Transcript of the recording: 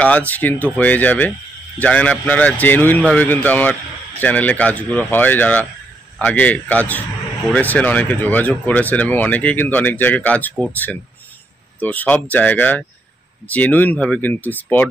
কাজ কিন্তু হয়ে যাবে। জানেন আপনারা, জেনুইনভাবে কিন্তু আমার চ্যানেলে কাজগুলো হয়। যারা আগে কাজ করেছেন, অনেকে যোগাযোগ করেছেন এবং অনেকেই কিন্তু অনেক জায়গায় কাজ করছেন। তো সব জায়গায় জেনুইনভাবে কিন্তু স্পট।